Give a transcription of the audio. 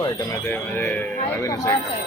Item आहे ते, म्हणजे नवीनच आहे एकदम.